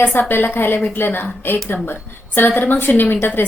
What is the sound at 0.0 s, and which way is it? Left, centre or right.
A woman's voice, left.